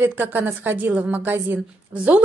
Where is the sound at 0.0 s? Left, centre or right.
Right.